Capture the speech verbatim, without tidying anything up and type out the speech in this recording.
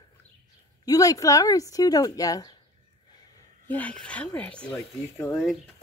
You like flowers too, don't ya? You like flowers. You like these kind?